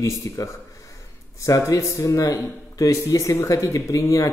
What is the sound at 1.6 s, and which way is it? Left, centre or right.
Speech, left.